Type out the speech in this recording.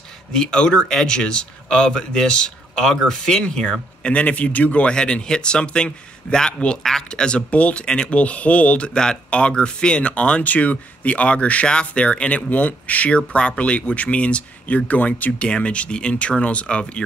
The outer edges of this auger fin here. And then if you do go ahead and hit something, that will act as a bolt and it will hold that auger fin onto the auger shaft there, and it won't shear properly, which means you're going to damage the internals of your